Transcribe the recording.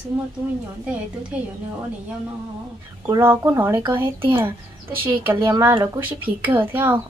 Số mà tôi nhỏ để tôi thấy ở nơi ở này nhau nó. Cú lo cú nói lấy có hết tiền, tất nhiên cái liềm mà nó cũng ship phí cờ theo.